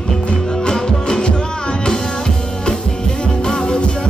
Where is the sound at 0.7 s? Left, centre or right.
Left.